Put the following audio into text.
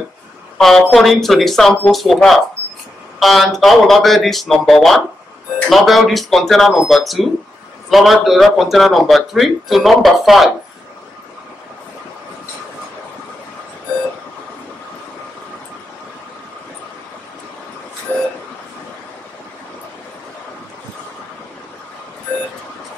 According to the samples we have. And I will label this number 1, label this container number 2, label the other container number 3 to number 5.